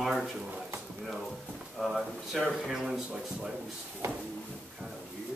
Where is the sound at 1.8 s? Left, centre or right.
Centre.